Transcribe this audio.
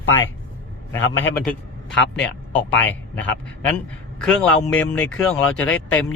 ไป นะครับ ไม่ให้บันทึกทับเนี่ยออกไปนะครับงั้นเครื่องเราเมมในเครื่องของเราจะได้เต็ม